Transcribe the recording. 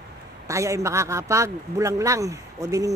Tayo ay makakapag bulanglang o dining.